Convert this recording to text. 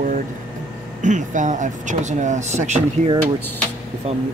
I've chosen a section here where it's, if I'm